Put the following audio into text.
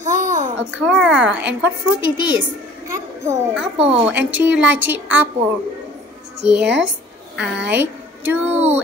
Car. A car. And what fruit is this? Apple. Apple. And do you like to eat apple? Yes, I do.